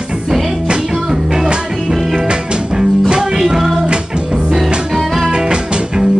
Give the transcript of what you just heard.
世紀の終わりに恋をするなら。